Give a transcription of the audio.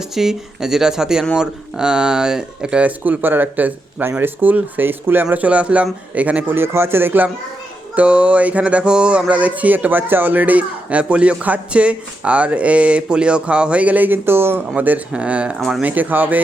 এসেছি, যেটা ছাতিয়ান মোড় একটা স্কুল পাড়ার একটা প্রাইমারি স্কুল, সেই স্কুলে আমরা চলে আসলাম। এখানে পোলিও খাওয়াচ্ছে দেখলাম। তো এইখানে দেখো আমরা দেখছি একটা বাচ্চা অলরেডি পোলিও খাচ্ছে, আর এই পোলিও খাওয়া হয়ে গেলেই কিন্তু আমাদের আমার মেয়েকে খাওয়াবে।